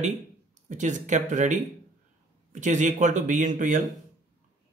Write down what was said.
Which is kept ready, which is equal to B into L.